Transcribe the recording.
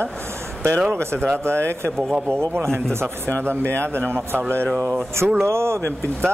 Pero lo que se trata es que poco a poco, pues, la gente se aficiona también a tener unos tableros chulos, bien pintados.